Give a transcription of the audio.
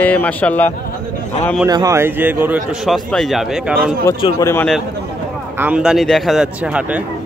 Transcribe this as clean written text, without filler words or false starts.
মাশাআল্লাহ, আমার মনে হয় যে গরু একটু সস্তায় যাবে, কারণ প্রচুর পরিমাণের আমদানি দেখা যাচ্ছে হাটে।